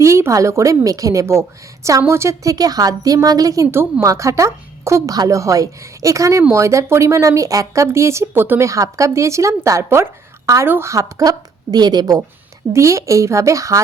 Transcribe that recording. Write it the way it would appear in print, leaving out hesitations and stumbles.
দিয়েই ভালো করে মেখে নেব। চামচের থেকে হাত দিয়ে মাখলে কিন্তু মাখাটা খুব ভালো হয়। এখানে ময়দার পরিমাণ আমি 1 কাপ দিয়েছি, প্রথমে হাফ কাপ দিয়েছিলাম, তারপর আরও হাফ কাপ দিয়ে দেব। দিয়ে এইভাবে হাত